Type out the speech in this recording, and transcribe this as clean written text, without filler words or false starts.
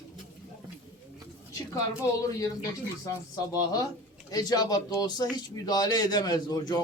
Çıkarma olur 25 Nisan sabahı. Eceabat'ta olsa hiç müdahale edemez o John.